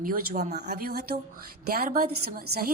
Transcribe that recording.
યોજવામાં આવ્યો હતો. ત્યારબાદ શહીદ.